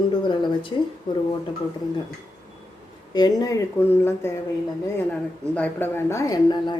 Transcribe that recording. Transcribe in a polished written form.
சுண்டு விரலை வச்சு ஒரு ஓட்டை போட்டுருங்க. எண்ணெய் இழுக்குன்னுலாம் தேவையில்லைங்க, ஏன்னா பயப்பட வேண்டாம், எண்ணெய்லாம்.